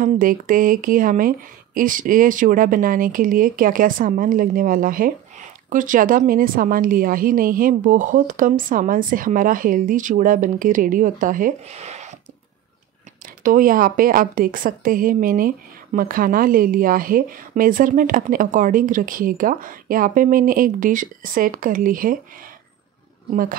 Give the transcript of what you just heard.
हम देखते हैं कि हमें ये चिवड़ा बनाने के लिए क्या क्या सामान लगने वाला है। कुछ ज़्यादा मैंने सामान लिया ही नहीं है, बहुत कम सामान से हमारा हेल्दी चिवड़ा बनके रेडी होता है। तो यहाँ पे आप देख सकते हैं मैंने मखाना ले लिया है। मेज़रमेंट अपने अकॉर्डिंग रखिएगा। यहाँ पे मैंने एक डिश सेट कर ली है।